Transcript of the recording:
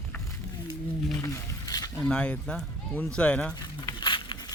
नाही येत ना, उंच आहे ना.